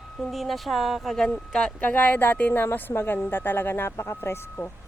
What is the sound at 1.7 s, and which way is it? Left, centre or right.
Speech, left.